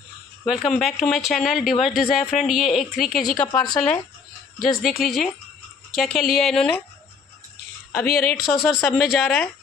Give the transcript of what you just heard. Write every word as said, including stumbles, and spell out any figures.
Welcome back to my channel Divas Desire. Friend, ये एक three के जी का पार्सल है। जस्ट देख लीजिए क्या क्या लिया है इन्होंने। अभी ये रेड सॉस और सब में जा रहा है।